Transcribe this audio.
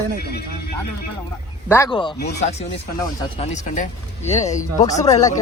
Bag. ಮೂರ್ socks ಇವನ್ ಇಸ್ಕೊಂಡ, ಒಂದ್ socks ನಾನು ಇಸ್ಕೊಂಡೆ. ಬೊಕ್ಸ್ ಬ್ರೋ ಎಲ್ಲ.